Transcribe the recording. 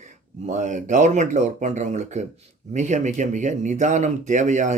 கவர்மெண்ட்டில் ஒர்க் பண்ணுறவங்களுக்கு மிக மிக மிக நிதானம் தேவையாக.